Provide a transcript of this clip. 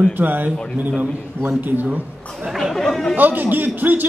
Try minimum 1 kg. Okay, give three.